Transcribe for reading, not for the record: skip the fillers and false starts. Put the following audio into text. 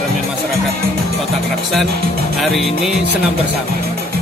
Masyarakat Kota Kraksaan hari ini senam bersama.